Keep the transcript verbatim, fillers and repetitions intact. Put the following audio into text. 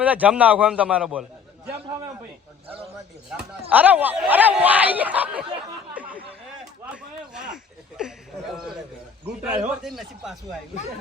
બધા જમ નાખો એમ તમારો બોલ. અરે વાહ, અરે વાહ યાર. ગુડ ટ્રાય હો. નસીબ પાછું આવ્યું.